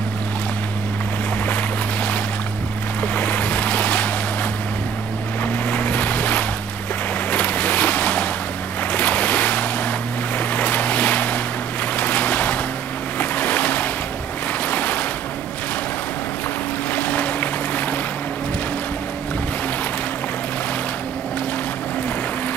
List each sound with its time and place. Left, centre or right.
3.0 s boat: left
5.4 s boat: left
8.9 s waves: left
10.3 s boat: left
14.7 s waves: left
16.9 s boat: left